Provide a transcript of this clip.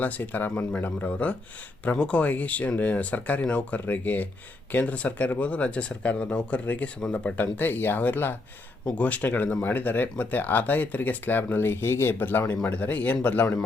ಸೀತಾರಾಮನ್ ಮೇಡಮ್ರವರು ಪ್ರಮುಖವಾಗಿ ಸರ್ಕಾರಿ ನೌಕರರಿಗೆ, ಕೇಂದ್ರ ಸರ್ಕಾರ ಇರ್ಬೋದು, ರಾಜ್ಯ ಸರ್ಕಾರದ ನೌಕರರಿಗೆ ಸಂಬಂಧಪಟ್ಟಂತೆ ಯಾವೆಲ್ಲ ಘೋಷಣೆಗಳನ್ನು ಮಾಡಿದ್ದಾರೆ ಮತ್ತು ಆದಾಯ ತೆರಿಗೆ ಸ್ಲ್ಯಾಬ್ನಲ್ಲಿ ಹೇಗೆ ಬದಲಾವಣೆ ಮಾಡಿದ್ದಾರೆ, ಏನು ಬದಲಾವಣೆ.